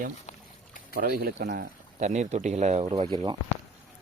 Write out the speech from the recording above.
பறவைகளுக்கான தண்ணீர் தொட்டிகளை உருவாக்கியிருக்கோம்.